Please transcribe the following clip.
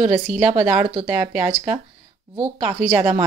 रसीला पदार्थ होता है प्याज का, वो काफ़ी ज़्यादा।